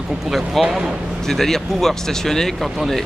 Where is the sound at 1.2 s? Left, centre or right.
Centre.